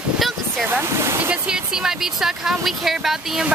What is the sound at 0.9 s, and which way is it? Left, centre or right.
Speech, right.